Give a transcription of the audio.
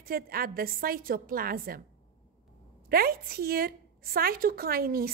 At the cytoplasm. Right here, cytokinesis.